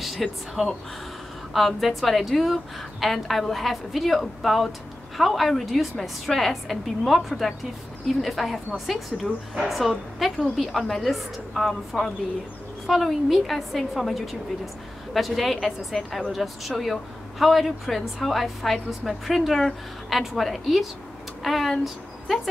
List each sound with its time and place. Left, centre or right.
0.0 s a woman's voice: centre
1.8 s a woman's voice: centre